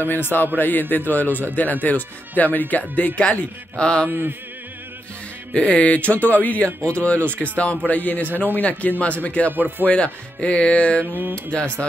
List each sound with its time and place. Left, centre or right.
0.0 s speech: left
3.2 s speech: left
4.1 s chant: right
5.5 s speech: left
9.5 s speech: right
9.8 s speech: left